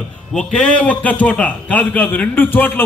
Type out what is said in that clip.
ఒకే ఒక్క చోట కాదు కాదు, రెండు చోట్ల.